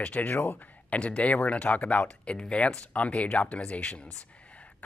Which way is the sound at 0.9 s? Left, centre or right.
Left.